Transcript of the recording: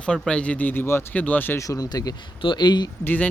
Offer প্রাইজে দিয়ে দিব আজকে দোয়াশাড়ি শোরুম থেকে। তো এই ডিজাইন।